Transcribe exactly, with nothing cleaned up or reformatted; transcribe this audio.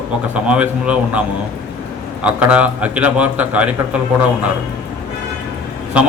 ఒక సమావేశంలో ఉన్నాము. అక్కడ అఖిల భారత కార్యకర్తలు కూడా ఉన్నారు.